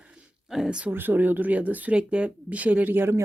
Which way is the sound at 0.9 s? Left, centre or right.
Right.